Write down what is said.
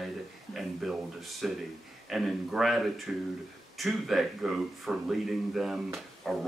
And build a city. And in gratitude to that goat for leading them